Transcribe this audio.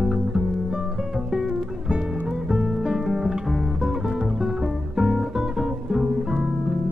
(no speech)